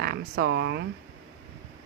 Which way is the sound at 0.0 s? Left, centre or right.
Right.